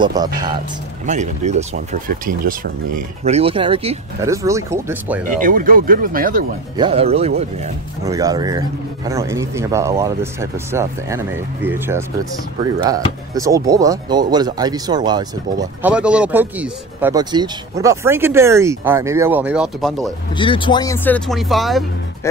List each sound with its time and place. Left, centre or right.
0.0 s speech: centre
5.4 s speech: right; by 12.0 s centre
13.3 s speech: centre
20.3 s speech: centre